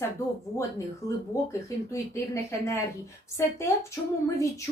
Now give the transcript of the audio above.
До водних, глибоких, інтуїтивних енергій. Все те, в чому ми відчуваємо.